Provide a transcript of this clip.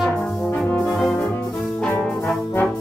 (no speech)